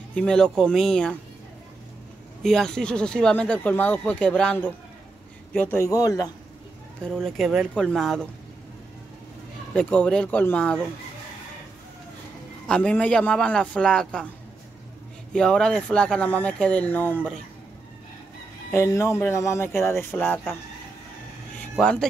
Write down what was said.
Y me lo comía. Y así sucesivamente el colmado fue quebrando. Yo estoy gorda, pero le quebré el colmado. Le cobré el colmado. A mí me llamaban la flaca. Y ahora de flaca nada más me queda el nombre. El nombre nada más me queda de flaca. Cuando